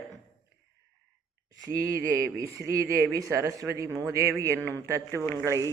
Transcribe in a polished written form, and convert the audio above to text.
ஸ்ரீதேவி, ஸ்ரீதேவி, சரஸ்வதி, மூதேவி என்னும் தத்துவங்களை.